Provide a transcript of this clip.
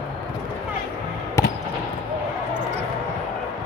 (no speech)